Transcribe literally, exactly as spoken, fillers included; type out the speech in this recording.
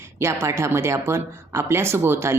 या पाठामध्ये आपण आपल्या सभोवताली.